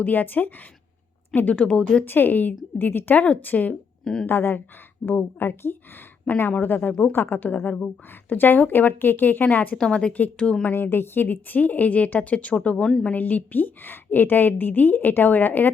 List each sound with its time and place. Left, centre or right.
0.0 s a woman's voice: left
1.5 s speech: left
2.0 s a woman's voice: left
4.0 s a woman's voice: centre
4.3 s speech: left
6.5 s a woman's voice: left
9.7 s speech: centre
10.6 s a woman's voice: left